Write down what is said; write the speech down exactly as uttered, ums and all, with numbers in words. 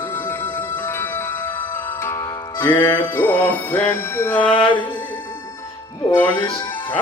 Και το φεγγάρι μόλις.